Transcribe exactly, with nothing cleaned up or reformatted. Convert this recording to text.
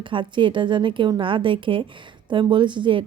খাচ্ছি এটা যেন কেউ না দেখে। তো আমি বলেছি যে।